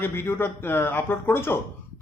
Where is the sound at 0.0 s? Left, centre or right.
Left.